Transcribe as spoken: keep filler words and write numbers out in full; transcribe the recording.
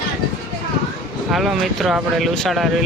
હાલો મિત્રો, આપણે લુસાડા.